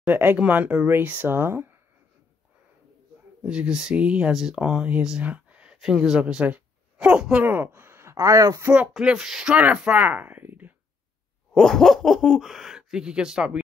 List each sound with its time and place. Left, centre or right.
0.0 s speech: right
3.4 s speech: centre
7.4 s speech: right
9.0 s speech: centre; by 10.7 s right
11.5 s speech: centre